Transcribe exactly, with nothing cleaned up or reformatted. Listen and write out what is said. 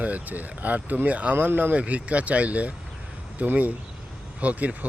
হয়েছে, আর তুমি আমার নামে ভিক্ষা চাইলে তুমি ফকির।